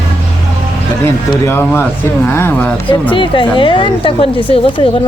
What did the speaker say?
ก็เน้นตัวเดียวว่า15ว่า FC ก็เห็นแต่คนสิซื้อบ่ซื้อเพิ่น